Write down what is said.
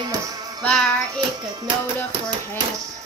Waar ik het nodig voor heb.